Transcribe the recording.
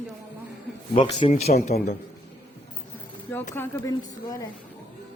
Bak senin çantandan. Yok kanka, benimkisi böyle.